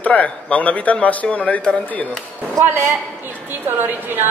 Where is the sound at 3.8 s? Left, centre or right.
Right.